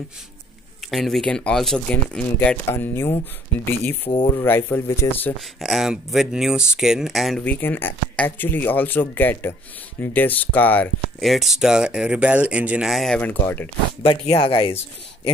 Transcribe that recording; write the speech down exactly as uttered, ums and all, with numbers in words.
And we can also get, get a new D E four rifle, which is uh, with new skin. And we can actually also get this car. It's the Rebel engine. I haven't got it, but yeah guys, in